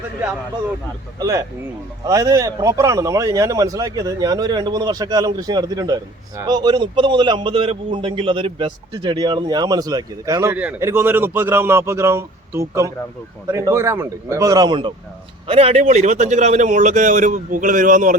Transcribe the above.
അല്ലേ? അതായത് പ്രോപ്പറാണ്. ഞാൻ മനസ്സിലാക്കിയത്, ഞാനൊരു 2-3 വർഷക്കാലം കൃഷി നടത്തിയിട്ടുണ്ടായിരുന്നു. അപ്പോൾ ഒരു 30 മുതൽ 50 വരെ പൂ ഉണ്ടെങ്കിൽ അതൊരു ബെസ്റ്റ് ചെടിയാണെന്ന് ഞാൻ മനസ്സിലാക്കിയത്. കാരണം എനിക്ക് തോന്നുന്നു ഒരു 30 ഗ്രാം 40 ഗ്രാം തൂക്കം 30 ഗ്രാം ഉണ്ട്. 30 ഗ്രാം ഉണ്ടാവും. അങ്ങനെ അടിപൊളി 25 ഗ്രാമിന്റെ മുകളിലൊക്കെ ഒരു പൂക്കൾ വരുവാന്ന്.